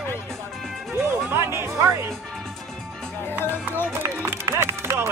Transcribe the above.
Woo, my knees hurting. Yeah, let's go, baby. Let's go.